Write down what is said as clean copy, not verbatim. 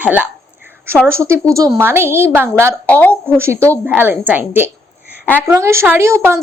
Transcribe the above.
হেলা। সরস্বতী পুজো মানেই বাংলার অঘোষিত ভ্যালেন্টাইন ডে। এক রঙের শাড়ি ও।